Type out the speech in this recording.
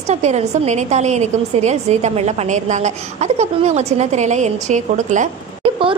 அப்பியரன்ஸும் நினைத்தாலே இனிக்கும் சீரியல் ஜீ தமிழில் பண்ணியிருந்தாங்க. அதுக்கப்புறமே அவங்க சின்ன திரையில என்ட்ரியே கொடுக்கல. இப்போ